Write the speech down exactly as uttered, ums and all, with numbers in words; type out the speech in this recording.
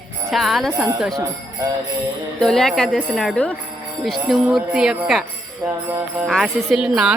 చాలా సంతోషం. తొలి ఏకాదశి నాడు విష్ణుమూర్తి యొక్క ఆశీస్సులు నాకు.